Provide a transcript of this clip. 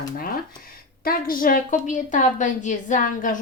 Także kobieta będzie zaangażowana.